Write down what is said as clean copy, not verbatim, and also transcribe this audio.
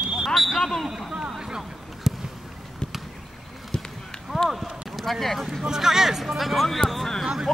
Tak, brawo! Tak jest! Łuszka jest!